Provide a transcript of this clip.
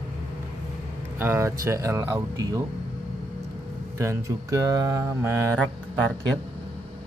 JL Audio dan juga merek Target.